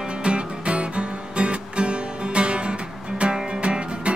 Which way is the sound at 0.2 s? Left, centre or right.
Right.